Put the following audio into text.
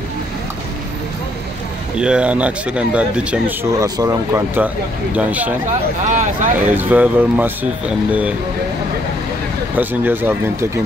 Yeah, an accident at Dichemso Asore Nkwanta Junction. It's very, very massive, and the passengers have been taken.